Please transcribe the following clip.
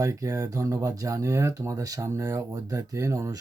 সবাইকে ধন্যবাদ জানিয়ে তোমাদের সামনে অধ্যায় 3।